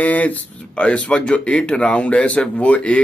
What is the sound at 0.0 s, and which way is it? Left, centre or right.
Speech, left.